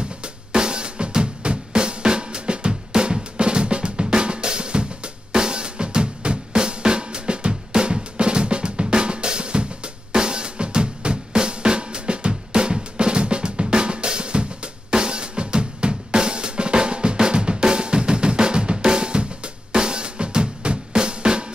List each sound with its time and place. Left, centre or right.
0.2 s drum kit: right
10.1 s drum: right